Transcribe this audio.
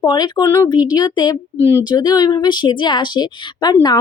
পরের কোনো ভিডিওতে যদি ওইভাবে সেজে আসে বা না।